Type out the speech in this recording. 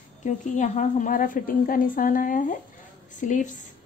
क्योंकि यहाँ हमारा फिटिंग का निशान आया है। स्लीव्स।